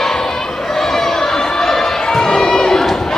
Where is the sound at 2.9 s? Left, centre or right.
Centre.